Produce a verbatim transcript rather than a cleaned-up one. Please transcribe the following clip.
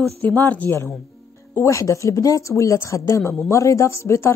الثمار ديالهم. وحده في البنات ولات خدامه ممرضة في سبيطار.